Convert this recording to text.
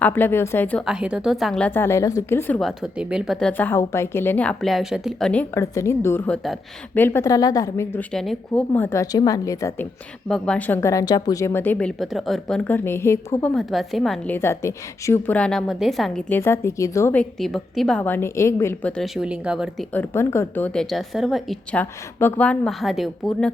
आपला व्यवसाय जो आहे तो चांगला चालायला देखील सुरुवात होते. बेलपत्राचा हा उपाय केल्याने आपल्या आयुष्यातील अनेक अडचणी दूर होतात. बेलपत्राला धार्मिकदृष्ट्याने खूप महत्त्वाचे मानले जाते. भगवान शंकरांच्या पूजेमध्ये बेलपत्र अर्पण करणे हे खूप महत्त्वाचे मानले जाते. शिवपुराणामध्ये सांगितले जाते की जो व्यक्ती भक्तिभावाने एक बेलपत्र शिवलिंगावरती अर्पण करतो त्याच्या सर्व इच्छा भगवान महादेव पूर्ण.